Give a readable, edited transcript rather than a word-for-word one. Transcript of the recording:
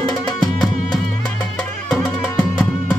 (no speech)